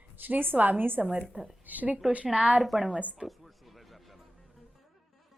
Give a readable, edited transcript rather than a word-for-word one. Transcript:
Shri Swami Samarth. Shri कृष्णार्पणमस्तू.